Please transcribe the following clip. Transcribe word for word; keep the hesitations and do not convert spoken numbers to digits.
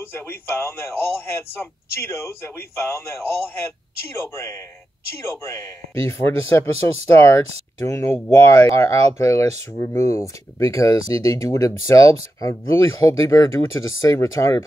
That we found that all had some Cheetos that we found that all had Cheeto brand, Cheeto brand. Before this episode starts, don't know why our out playlist removed, because they, they do it themselves. I really hope they better do it to the same retarded.